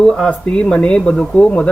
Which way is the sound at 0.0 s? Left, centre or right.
Centre.